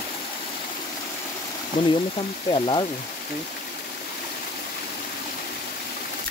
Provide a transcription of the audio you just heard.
Bueno, yo me zampé al agua. Sí.